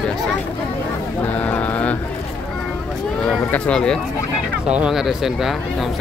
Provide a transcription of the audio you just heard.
Biasa. Nah, berkah selalu ya. Salam hangat dari Sentra, salam.